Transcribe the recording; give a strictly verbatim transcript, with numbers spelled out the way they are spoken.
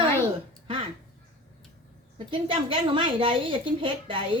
อฮะ อยากกินจ้ำแกงหน่อไม้ใดอยากกินเผ็ดใด